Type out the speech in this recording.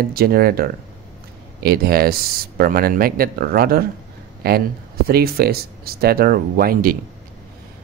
Generator. It has permanent magnet rotor and three-phase stator winding.